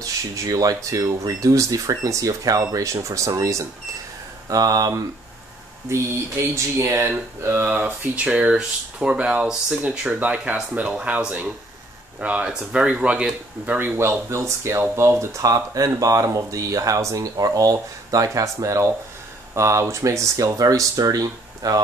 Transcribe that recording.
Should you like to reduce the frequency of calibration for some reason. The AGN features Torbal's signature die-cast metal housing. It's a very rugged, very well built scale. Both the top and bottom of the housing are all die-cast metal, which makes the scale very sturdy.